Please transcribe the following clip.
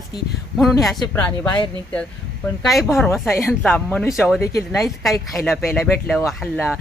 असती, म्हणून हे असे प्राणी बाहेर निघतात. पण काय भरवसा यांचा, मनुष्यावर देखील नाहीच काही खायला प्यायला भेटल्यावर हल्ला.